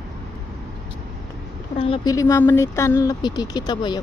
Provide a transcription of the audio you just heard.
Kurang lebih 5 menitan lebih dikit apa ya.